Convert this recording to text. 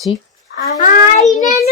ఆయనను.